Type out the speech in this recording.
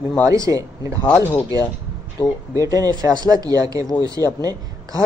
बीमारी से निढाल हो गया तो बेटे ने फ़ैसला किया कि वो इसे अपने घर।